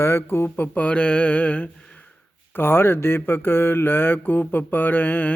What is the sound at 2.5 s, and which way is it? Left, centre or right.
Speech, left.